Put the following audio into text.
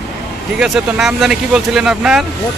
ঠিক আছে, তো নাম জানি কি বলছিলেন আপনার?